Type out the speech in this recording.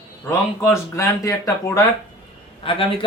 রং কস guarantee একটা product. আগামীকাল।